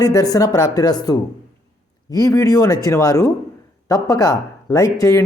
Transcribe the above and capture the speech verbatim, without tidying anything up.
దర్శన ప్రాప్తిరస్తు. ఈ వీడియో నచ్చిన వారు తప్పక లైక్ చేయండి.